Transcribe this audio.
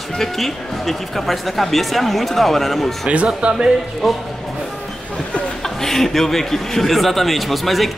Fica aqui, e aqui fica a parte da cabeça e é muito da hora, né, moço? Exatamente. Oh. Deu ver aqui. Exatamente, moço. Mas é que